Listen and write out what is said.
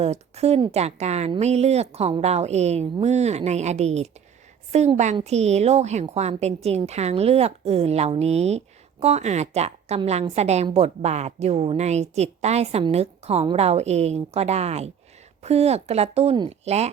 ดขึ้นจากการไม่เลือกของเราเองเมื่อในอดีต ซึ่งบางทีโลกแห่งความเป็นจริงทางเลือกอื่นเหล่านี้ ก็อาจจะกำลังแสดงบทบาทอยู่ในจิตใต้สำนึกของเราเองก็ได้ เพื่อกระตุ้นและ